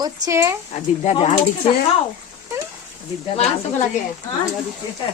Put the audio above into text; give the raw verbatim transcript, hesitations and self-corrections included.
করছে। আর বিদ্যা জাল দিচ্ছে, বিদ্যা মাংসগুলাকে। দিচ্ছে।